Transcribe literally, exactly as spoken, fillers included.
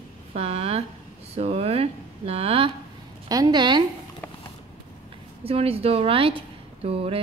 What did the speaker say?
Fa, Sol, La, and then this one is Do, right? Do, re.